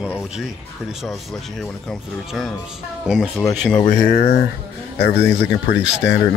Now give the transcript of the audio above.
OG. Pretty solid selection here when it comes to the returns. Women's selection over here. Everything's looking pretty standard.